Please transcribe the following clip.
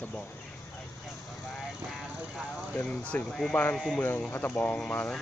ตะบอง เป็นสิ่งคู่บ้านคู่เมืองพระตะบองมาตั้ง